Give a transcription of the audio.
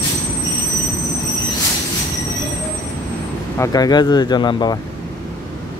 啊，改个是就 number。